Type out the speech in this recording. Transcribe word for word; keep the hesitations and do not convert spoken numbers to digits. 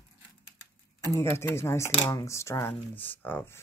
And you get these nice long strands of